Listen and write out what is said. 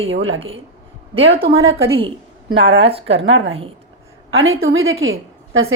येऊ लागेल. देव तुम्हाला कधीही नाराज करणार नाहीत आणि तुम्ही देखील तसे.